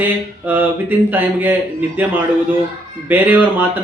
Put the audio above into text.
Within ಟೈಮ್ಗೆ ನಿದ್ದೆ ಮಾಡುವುದು, ಬೇರೆಯವರ ಮಾತನ್ನು.